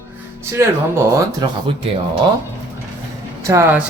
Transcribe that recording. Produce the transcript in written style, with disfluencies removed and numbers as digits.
실내로 한번 들어가 볼게요. 자,